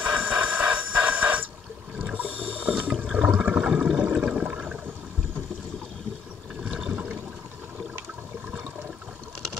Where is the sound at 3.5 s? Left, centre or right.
Centre.